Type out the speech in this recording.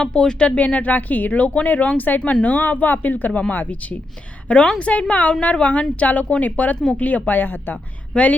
Poster, banner રાખી લોકોને wrong સાઈડમાં ન આવવા અપીલ કરવામાં આવી છે. રોંગ સાઈડમાં આવનાર વાહન ચાલકોને પરત મોકલી અપાયા હતા. વહેલી.